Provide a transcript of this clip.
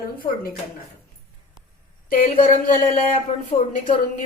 फोडणी करणार आहोत. तेल गरम झालेलं आहे, आपण फोडणी करून घेऊ.